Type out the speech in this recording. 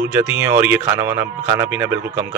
जाती हैं और ये खाना पीना बिल्कुल कम कर।